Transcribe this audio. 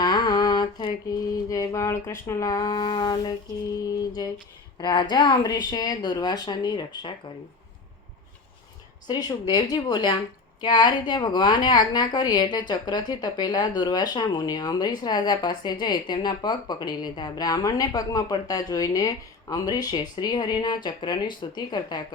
નાથ કી જય, બાળકૃષ્ણલાલ કી જય. રાજા અમરીશે દુર્વાસાની રક્ષા કરી. શ્રી સુખદેવજી બોલ્યા કે આ રીતે ભગવાને આજ્ઞા કરી એટલે ચક્રથી તપેલા દુર્વાસા મુનિ અમરીશ રાજા પાસે જઈ તેમના પગ પકડી લીધા. બ્રાહ્મણને પગમાં પડતા જોઈને અમરીશે શ્રીહરિના ચક્રની સ્તુતિ કરતા.